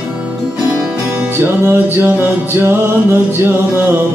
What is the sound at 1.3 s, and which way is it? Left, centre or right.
Music, right.